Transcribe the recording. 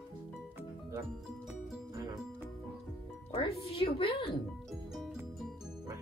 Yep, I know. Where have you been? My